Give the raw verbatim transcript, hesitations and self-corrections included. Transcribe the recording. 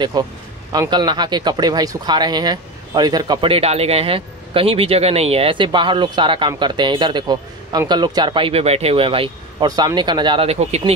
देखो अंकल नहा के कपड़े भाई सुखा रहे हैं और इधर कपड़े डाले गए हैं, कहीं भी जगह नहीं है, ऐसे बाहर लोग सारा काम करते हैं। इधर देखो अंकल लोग चारपाई पे बैठे हुए हैं भाई, और सामने का नज़ारा देखो कितनी।